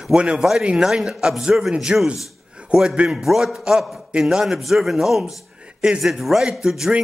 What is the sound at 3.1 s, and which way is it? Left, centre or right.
A man's voice, centre.